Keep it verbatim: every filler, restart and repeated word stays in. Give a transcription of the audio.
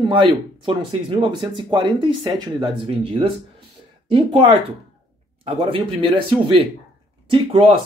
Maio foram seis mil novecentas e quarenta e sete unidades vendidas. Em quarto, agora vem o primeiro S U V, T-Cross.